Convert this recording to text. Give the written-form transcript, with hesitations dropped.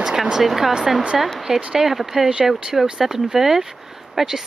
To Cantilever Car Centre. Here today we have a Peugeot 207 Verve, registered.